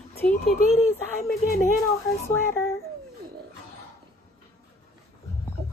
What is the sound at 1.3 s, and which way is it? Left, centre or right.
Speech, left.